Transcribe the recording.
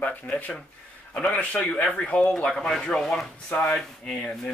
By connection. I'm not going to show you every hole. Like I'm going to drill one side and then